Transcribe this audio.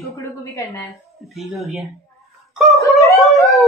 कुकड़ू को भी करना है। ठीक हो गया।